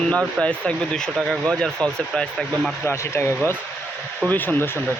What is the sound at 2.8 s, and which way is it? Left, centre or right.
Speech, left.